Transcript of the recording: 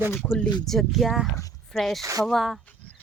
એકદમ ખુલ્લી જગ્યા, ફ્રેશ હવા.